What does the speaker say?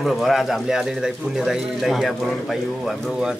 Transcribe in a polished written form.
राम्रो भएर आज हामीले आदरणीय दाइ पुण्य दाईलाई यहाँ बोलाउनु पाइयो। हाम्रो।